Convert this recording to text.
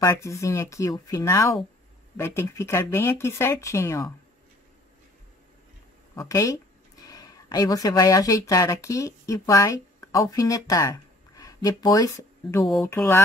Partezinha aqui, o final, vai ter que ficar bem aqui certinho, ó. Ok? Aí você vai ajeitar aqui e vai alfinetar. Depois, do outro lado.